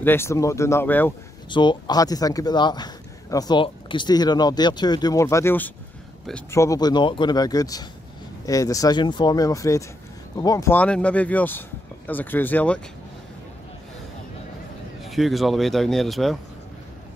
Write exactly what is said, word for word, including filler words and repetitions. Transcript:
The rest of them not doing that well. So I had to think about that, and I thought I could stay here another day or two, do more videos, but it's probably not going to be a good uh, decision for me, I'm afraid. But what I'm planning, maybe viewers, there's a cruise here, look. The queue goes all the way down there as well.